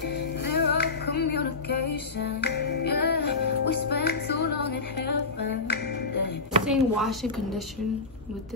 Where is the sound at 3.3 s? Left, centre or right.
Left.